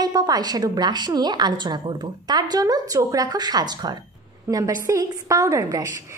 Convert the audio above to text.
Type of eyeshadow brush নিয়ে আলোচনা করব। তার জন্য চোখ রাখো সাজঘর। Number 6, powder brush.